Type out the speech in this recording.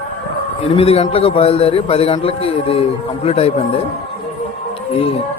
8 గంటలకు బయలుదేరి 10 గంటలకి ఇది కంప్లీట్ అయిపోయింది. ఈ.